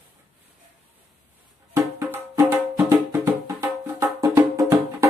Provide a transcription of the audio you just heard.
(no speech)